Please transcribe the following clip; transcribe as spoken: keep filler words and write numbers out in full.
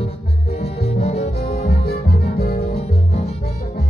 (no speech)